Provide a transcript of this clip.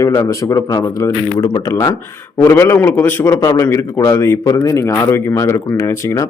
அந்த சுகர் ப்ராப்ளத்தில் நீங்கள் விடுபட்டுடலாம். ஒருவேளை உங்களுக்கு வந்து சுகர் ப்ராப்ளம் இருக்கக்கூடாது, இப்போ இருந்தே நீங்கள் ஆரோக்கியமாக இருக்கணும்னு நினச்சிங்கன்னா.